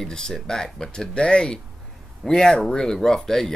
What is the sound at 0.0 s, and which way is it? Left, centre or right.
Speech, centre.